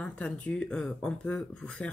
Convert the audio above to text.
Entendu, on peut vous faire